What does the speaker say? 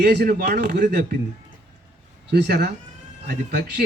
వేసిన బాణం గురి తప్పింది. చూసారా? అది పక్షి.